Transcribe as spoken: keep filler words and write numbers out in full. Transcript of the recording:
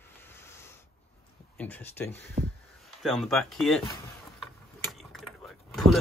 Interesting. Down the back here, you can like pull it.